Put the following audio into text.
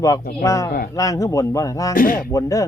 บอกว่าล่างคือบนบ่ล่ะ ล่างเด้อ บนเด้อ